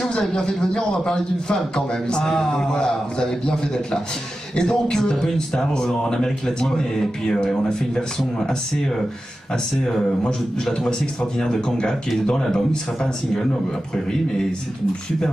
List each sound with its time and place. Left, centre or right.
0.0 s a man's voice: centre
10.9 s speech: centre